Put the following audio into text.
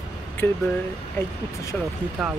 Körülbelül egy utcasaroknyi távol.